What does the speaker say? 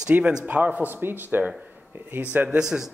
Stephen's powerful speech there. He said, this is